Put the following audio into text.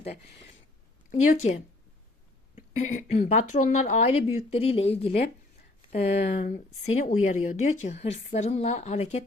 Diyor ki patronlar aile büyükleriyle ilgili seni uyarıyor. Diyor ki hırslarınla hareket.